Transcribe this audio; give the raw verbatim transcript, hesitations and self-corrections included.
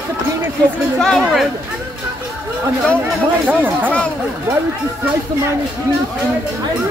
The penis open. Intolerant. On the, on the minor. Tell him, tell him. Why would you slice the minor's penis in, in,